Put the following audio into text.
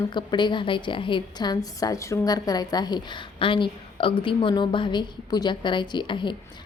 कपडे घालायचे आहेत, छान साज शृंगार करायचा आहे आणि अगदी मनोभावे ही पूजा करायची आहे.